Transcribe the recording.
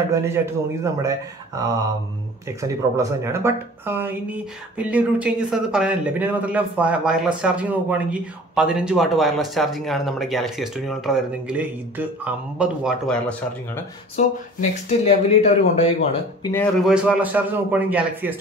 Advantage ആയിട്ട് തോന്നിയത് നമ്മുടെ X20 Pro Plus തന്നെയാണ്. ബട്ട് ഇനി വലിയൊരു ചേഞ്ചസ് അത് പറയാനില്ല. പിന്നെ അത് മാത്രമല്ല, വയർലെസ് ചാർജിങ് നോക്കുവാണെങ്കിൽ 15 what wireless charging ആണ് നമ്മുടെ ഗാലക്സി S20 Ultra വരുന്നെങ്കിൽ ഇത് 50 what wireless charging ആണ്. സോ നെക്സ്റ്റ് ലെവലായിട്ട് അവർ കൊണ്ടുപോയേക്കുവാണ്. പിന്നെ reverse wireless charge നോക്കുവാണെങ്കിൽ ഗാലക്സി S